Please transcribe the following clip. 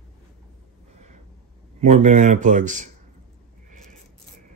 More banana plugs.